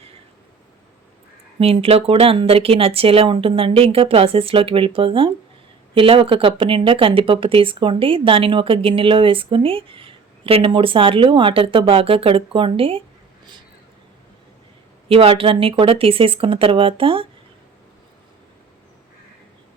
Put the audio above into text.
మీ ఇంట్లో కూడా అందరికీ నచ్చేలా ఉంటుందండి. ఇంకా ప్రాసెస్లోకి వెళ్ళిపోదాం. ఇలా ఒక కప్పు నిండా కందిపప్పు తీసుకోండి. దానిని ఒక గిన్నెలో వేసుకుని 2-3 సార్లు వాటర్తో బాగా కడుక్కోండి. ఈ వాటర్ అన్నీ కూడా తీసేసుకున్న తర్వాత.